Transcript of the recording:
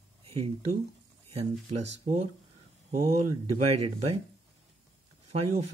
Into n plus 4 whole divided by 5.